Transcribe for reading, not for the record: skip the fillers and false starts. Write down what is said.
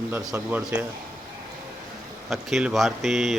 સુંદર સગવડ છે. અખિલ ભારતીય.